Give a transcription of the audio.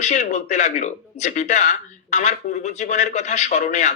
সুশীল বলতে লাগলো যে পিতা, আমার পূর্ব জীবনের কথা স্মরণে।